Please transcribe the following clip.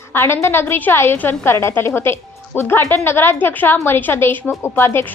आनंदनगरीचे आयोजन करण्यात आले होते. उद्घाटन नगराध्यक्षा मनीषा देशमुख, उपाध्यक्ष.